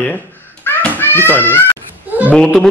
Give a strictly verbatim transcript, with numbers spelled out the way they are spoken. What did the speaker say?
Bir saniye. Bulut'u bu.